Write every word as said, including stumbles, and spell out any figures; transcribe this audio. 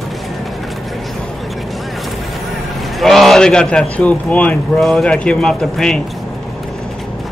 Oh, they got that two points, bro. I gotta keep them out the paint.